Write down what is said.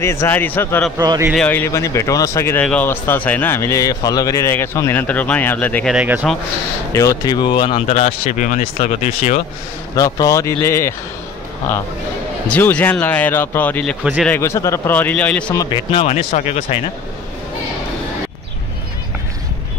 जारी छ, तर प्रहरीले अहिले पनि भेटाउन सकिरहेको अवस्था छैन। हामीले फलो गरिरहेका छौँ, निरन्तर रूपमा यहाँहरूलाई देखाइरहेका छौँ। यो त्रिभुवन अन्तर्राष्ट्रिय विमानस्थलको दृश्य हो र प्रहरीले जिउ ज्यान लगाएर प्रहरीले खोजिरहेको छ, तर प्रहरीले अहिलेसम्म भेट्न भने सकेको छैन।